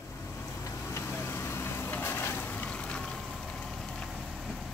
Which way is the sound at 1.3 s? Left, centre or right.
Left.